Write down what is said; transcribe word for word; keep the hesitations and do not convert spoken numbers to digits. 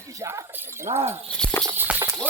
அண்ணா.